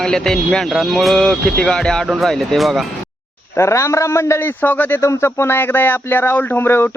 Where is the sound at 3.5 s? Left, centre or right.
Left.